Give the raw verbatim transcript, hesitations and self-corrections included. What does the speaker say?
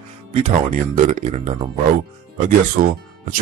પીઠાવાની અંદર એરંડાનો ભાવ અગિયારસો.